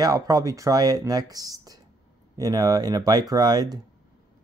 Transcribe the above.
Yeah, I'll probably try it next in a bike ride.